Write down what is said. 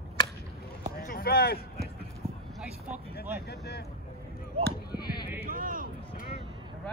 Too fast. Nice fucking play. Get there.